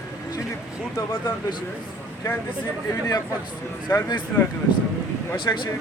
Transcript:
Şimdi burada vatandaşımız kendisi evini yapmak istiyor. Serbesttir arkadaşlar. Başakşehir.